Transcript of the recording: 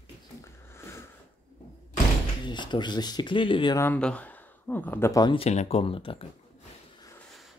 Здесь тоже застеклили веранду. Ну, дополнительная комната.